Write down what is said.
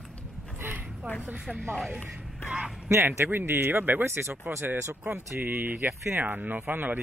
Quanto sei boy. Niente, quindi vabbè, queste sono cose, sono conti che a fine anno fanno la